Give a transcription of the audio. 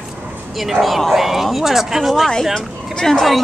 In a mean way. He just What a kind of licked polite them. Come here, gentleman.